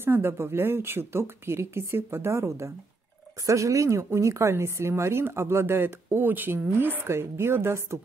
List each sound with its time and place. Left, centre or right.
0.0 s speech: right